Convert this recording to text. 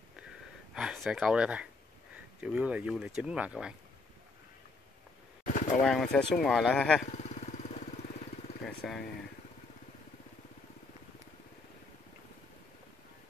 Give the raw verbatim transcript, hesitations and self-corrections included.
À, sẽ câu đây thôi, chủ yếu là vui là chính mà các bạn. Các bạn mình sẽ xuống ngồi lại thôi ha. Rồi sao nha.